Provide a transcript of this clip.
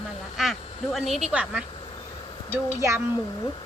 มาละอ่ะ ดูอันนี้ดีกว่ามา ดูยำหมู